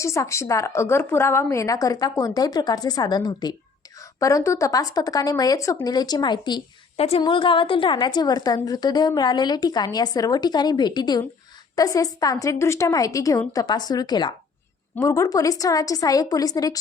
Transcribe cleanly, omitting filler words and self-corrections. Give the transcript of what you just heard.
साक्षीदार अगर पुरावा मिळण्याकरिता कोणत्याही प्रकारचे साधन नव्हते. परंतु तपास पथकाने मयत स्वप्नील याची माहिती, त्याचे मूळ गावातील राहण्याचे वर्तन, मृतदेह मिळालेले ठिकाण या सर्व ठिकाणी भेटी देऊन तसेच तांत्रिकदृष्ट्या माहिती घेऊन तपास सुरू केला. मुरगुड पोलीस ठाण्याचे सहाय्यक पोलीस निरीक्षक.